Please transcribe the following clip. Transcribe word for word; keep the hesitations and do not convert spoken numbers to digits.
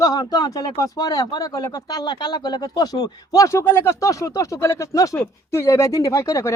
তখন তখন চলে কস পরে পরে কইলে কস কাল্লা, কাল্লা কইলে কস পশু, পশু কইলে কস তসু, তসু কইলে কস নসু। তুই এবার দিন ডিফাই করে করে।